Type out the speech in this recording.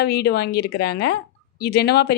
வீடு வாங்கியிருக்கிறாங்க. இது என்னவா பெரிய.